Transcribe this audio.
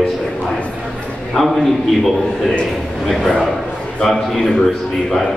Like mine. How many people today in the crowd got to university by